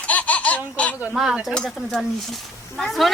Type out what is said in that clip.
কেমন করবো? মা তো এই তুমি জল নিয়েছি।